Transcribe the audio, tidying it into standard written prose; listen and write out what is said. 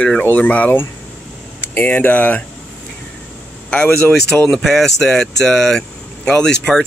An older model, and I was always told in the past that all these parts